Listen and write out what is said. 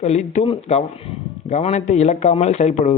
கழித்தும் கவனத்தை இழக்காமல் செயல்படுவது.